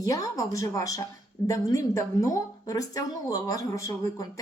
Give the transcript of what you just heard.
Уява вже ваша давним-давно розтягнула ваш грошовий контекст.